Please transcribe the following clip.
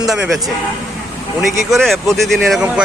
দামে বেচে। উনি কি করে প্রতিদিন এরকম।